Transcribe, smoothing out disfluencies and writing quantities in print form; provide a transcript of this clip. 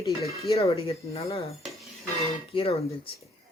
கீரை வடிகட்டினால கீரை வந்துருச்சு.